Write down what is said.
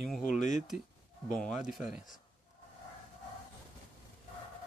Um rolete, bom, olha a diferença.